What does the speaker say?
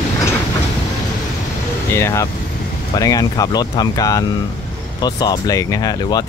นี่นะครับ พนักงานขับรถทำการทดสอบเบรกนะฮะหรือว่า